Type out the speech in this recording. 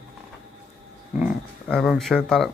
এবং সে তার।